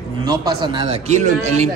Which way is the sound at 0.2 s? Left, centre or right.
Centre.